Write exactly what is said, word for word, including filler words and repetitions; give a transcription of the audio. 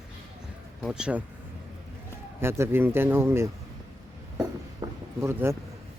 Foça ya da BİM'den olmuyor. Burada.